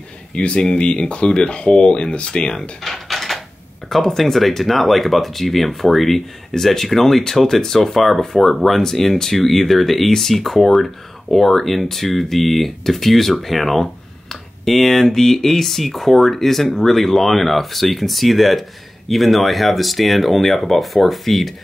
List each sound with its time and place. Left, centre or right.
0.3 s speech: left
2.8 s a sound: centre
3.9 s speech: centre